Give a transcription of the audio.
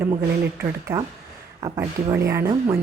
മുകളിൽ ഇട്ട് കൊടുക്കാം. അപ്പോൾ അടിപൊളിയാണ്.